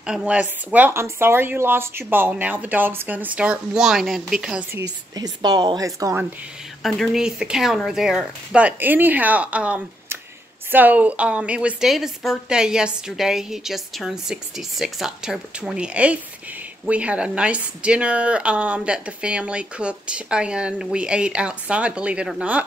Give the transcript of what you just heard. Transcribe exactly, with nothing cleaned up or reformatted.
Unless, well, I'm sorry you lost your ball. Now the dog's gonna start whining because he's his ball has gone underneath the counter there. But anyhow, um, so um, it was David's birthday yesterday. He just turned sixty-six, October twenty-eighth. We had a nice dinner um, that the family cooked, and we ate outside, believe it or not.